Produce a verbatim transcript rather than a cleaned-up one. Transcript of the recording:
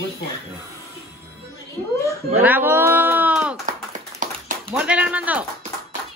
¡Bravo! ¡Muérdele, Armando!